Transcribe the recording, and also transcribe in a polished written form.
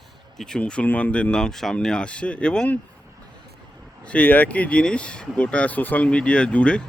কিছু মুসলমানদের নাম সামনে আসে এবং সেই একই জিনিস গোটা সোশ্যাল মিডিয়া জুড়ে।